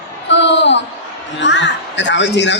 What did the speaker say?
เออ ว่า แต่ถามจริงๆแล้ว